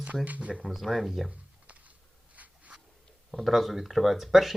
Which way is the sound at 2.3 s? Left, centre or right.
Right.